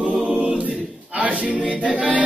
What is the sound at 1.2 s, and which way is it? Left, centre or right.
Music, right.